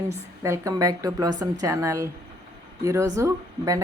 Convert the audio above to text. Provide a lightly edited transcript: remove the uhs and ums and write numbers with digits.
Welcome back to Blossom channel. ఈరోజు బెండ.